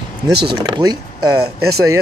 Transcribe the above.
And this is a complete SAS.